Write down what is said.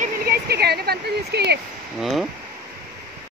मिल गया, इसके गहने बनते थे इसके ये। हाँ।